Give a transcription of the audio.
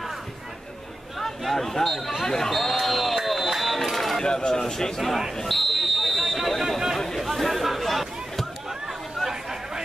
Dai, dai.